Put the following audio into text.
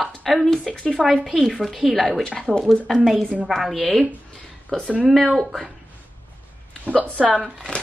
Only 65p for a kilo, which I thought was amazing value. Got some milk, got some